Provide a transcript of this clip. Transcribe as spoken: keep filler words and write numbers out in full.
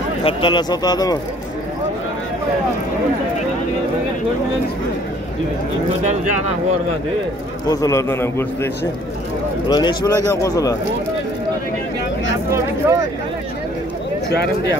Kattalar sotadimi? Qo'zilardan ham ko'rsataychi. Bular nechi pul ekan qo'zilar? Uch yarim deyapti.